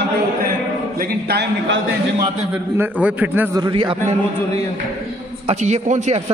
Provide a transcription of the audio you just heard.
पे होते हैं, लेकिन टाइम निकालते हैं, जिम आते हैं फिर भी। वही फिटनेस ज़रूरी है अपने। बहुत ज़रूरी है। अच्छा, ये कौन सी?